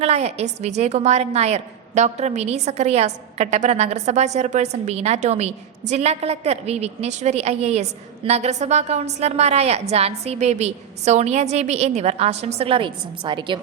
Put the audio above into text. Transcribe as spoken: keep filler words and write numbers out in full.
ങ്ങളായ S Vijayakumaran Nair, doctor mini Zacharias, Kattappana നഗരസഭാ chairperson Beena Tomy, ജില്ലാ collector V Vigneshwari I A S, നഗരസഭാ കൗൺസിലർമാരായ Jancy baby, Sonia JB എന്നിവർ ആശംസകൾ അറിയിച്ച് സംസാരിക്കും.